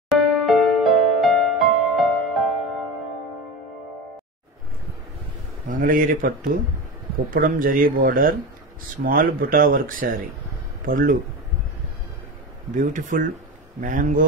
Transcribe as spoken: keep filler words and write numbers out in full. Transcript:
Mangalagiri పట్టు, Kuppadam zari border, small buta work sari. పళ్ళు beautiful mango.